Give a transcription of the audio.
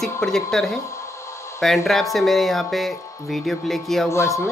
Projector है। Pen drive से मैंने यहाँ पे वीडियो प्ले किया हुआ इसमें।